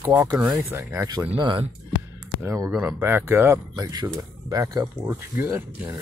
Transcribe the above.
Squawking or anything. Actually, none. Now we're going to back up, make sure the backup works good, and